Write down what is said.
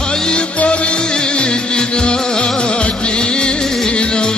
Ay bari gina.